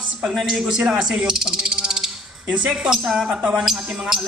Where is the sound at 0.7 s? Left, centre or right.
Right.